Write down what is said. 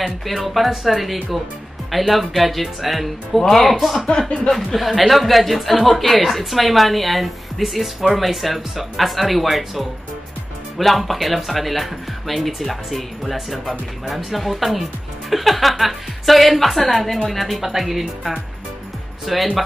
Pero para sa sarili ko, I love gadgets and who cares? I love gadgets and who cares? It's my money and this is for myself, so as a reward. So wala akong pakialam sa kanila. Mainggit sila kasi wala silang pambili. Marami silang utang eh. So i-unbox na natin, huwag natin patagilin pa. So i-unbox.